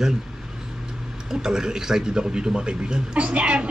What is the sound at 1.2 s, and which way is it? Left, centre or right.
A man's voice, centre.